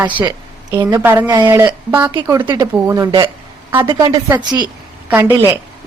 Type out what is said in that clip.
കാശ് എന്ന് പറഞ്ഞ അയാള് ബാക്കി കൊടുത്തിട്ട് പോകുന്നുണ്ട്. അത് കണ്ട് സച്ചി, കണ്ടില്ലേ,